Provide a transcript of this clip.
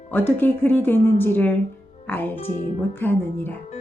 어떻게 그리 됐는지를 알지 못하느니라.